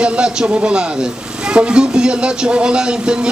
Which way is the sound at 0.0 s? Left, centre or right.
Centre.